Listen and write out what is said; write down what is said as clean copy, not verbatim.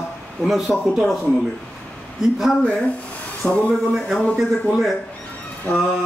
1917 চনলৈ। ইফালে চাবলৈ গ'লে এওঁলোকে যে ক'লে।